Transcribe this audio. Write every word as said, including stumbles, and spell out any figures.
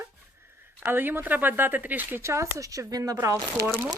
Але йому треба дати трішки часу, щоб він набрав форму.